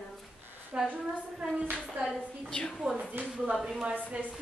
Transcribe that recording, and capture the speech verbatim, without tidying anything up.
Также у нас сохранился сталинский телефон. Здесь была прямая связь.